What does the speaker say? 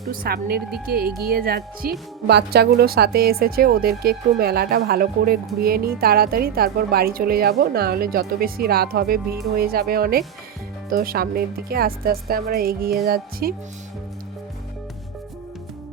একটু সামনের দিকে এগিয়ে যাচ্ছি। বাচ্চাগুলো সাথে এসেছে, ওদেরকে একটু মেলাটা ভালো করে ঘুরিয়ে নিই তাড়াতাড়ি, তারপর বাড়ি চলে যাব, না হলে যত বেশি রাত হবে ভিড় হয়ে যাবে অনেক। তো সামনের দিকে আস্তে আস্তে আমরা এগিয়ে যাচ্ছি।